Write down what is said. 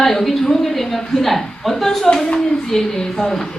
여기 들어오게 되면 그날 어떤 수업을 했는지에 대해서 이제